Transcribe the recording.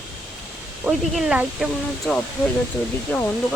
ওইদিকে লাইটটা মনে হচ্ছে অফ হয়ে গেছে, ওইদিকে অন্ধকার।